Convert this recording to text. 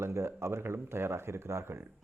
வழங்க அவர்களும் தயாராக இருக்கிறார்கள்.